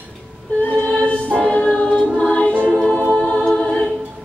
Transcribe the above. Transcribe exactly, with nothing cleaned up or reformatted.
There still my joy.